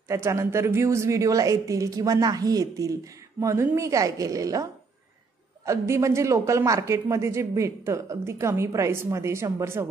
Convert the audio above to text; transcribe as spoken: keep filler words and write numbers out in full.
त्याच्यानंतर व्ह्यूज व्हिडिओला येतील किंवा नाही येतील. म्हणून मी काय केलेलं, अगदी म्हणजे लोकल मार्केटमध्ये जे भेटतं अगदी कमी प्राईसमध्ये शंभर सव्वा.